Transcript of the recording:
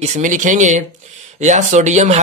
इसमें लिखेंगे यह सोडियम।